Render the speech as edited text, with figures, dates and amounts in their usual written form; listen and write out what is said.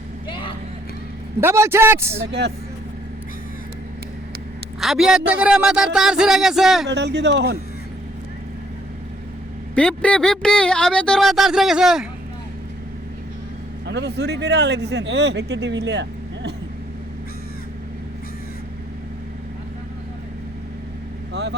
Double checks. এটা catch. আবিয়াত করে মাথার তার ছিঁড়ে গেছে। পেডাল কি দাও এখন। 50-50, আবিয়াতের মাথার তার ছিঁড়ে গেছে। আমরা তো চুরি করে আলে দিছেন। ব্যক্তি মিলিয়া। হয়।